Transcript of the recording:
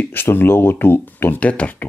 στον λόγο του τον τέταρτο.